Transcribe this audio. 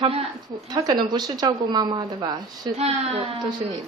他可能不是照顾妈妈的吧？是，都是你。